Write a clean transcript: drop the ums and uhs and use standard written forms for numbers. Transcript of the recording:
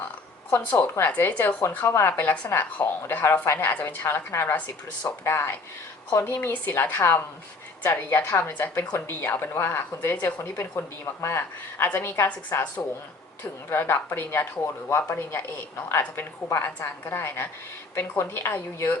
คนโสดคุณอาจจะได้เจอคนเข้ามาเป็นลักษณะของ The Hierophant เนี่ยอาจจะเป็นชาวลัคนาราศีพฤษภได้ คนที่มีศีลธรรม จริยธรรมเนี่ยจะเป็นคนดีเอาเป็นว่าคุณจะได้เจอคนที่เป็นคนดีมากๆ อาจจะมีการศึกษาสูงถึงระดับปริญญาโทหรือว่าปริญญาเอกเนาะอาจจะเป็นครูบาอาจารย์ก็ได้นะ เป็นคนที่อายุเยอะ